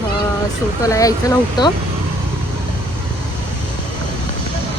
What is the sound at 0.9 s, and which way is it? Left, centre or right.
Speech, centre.